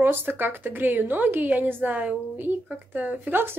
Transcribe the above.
Просто как-то грею ноги, я не знаю, и как-то фигакс.